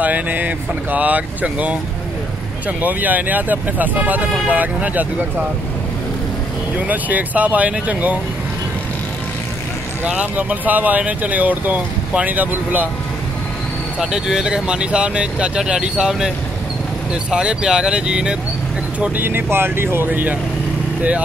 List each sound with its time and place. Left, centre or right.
0.0 s speech: right
2.8 s speech: right
6.8 s speech: right
10.0 s speech: centre
13.9 s speech: centre
18.9 s speech: right